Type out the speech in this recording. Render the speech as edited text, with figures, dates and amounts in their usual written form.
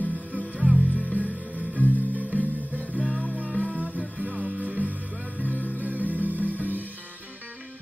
To talk to. There's no one to talk to but the blues.